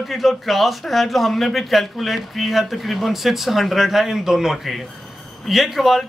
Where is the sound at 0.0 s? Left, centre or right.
Centre.